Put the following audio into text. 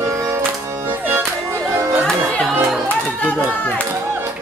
Место разгуляться.